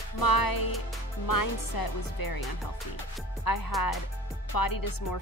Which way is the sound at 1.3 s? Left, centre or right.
Left.